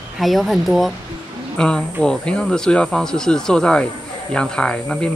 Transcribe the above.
还有很多。我平常的舒压方式是坐在阳台那边。